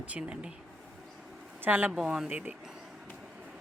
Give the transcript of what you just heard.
వచ్చిందండి. చాలా బాగుంది ఇది.